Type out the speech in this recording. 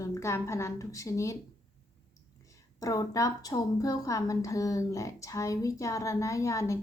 นุนการพนันทุกชนิด โปรดรับชมเพื่อความบันเทิงและใช้วิจารณญาณใน